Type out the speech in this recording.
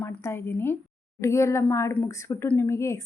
ಮಾಡ್ತಾಯಿದ್ದೀನಿ. ಅಡುಗೆ ಎಲ್ಲ ಮಾಡಿ ಮುಗಿಸ್ಬಿಟ್ಟು ನಿಮಗೆ.